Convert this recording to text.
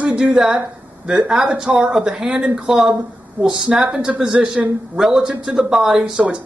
We do that, the avatar of the hand and club will snap into position relative to the body so it's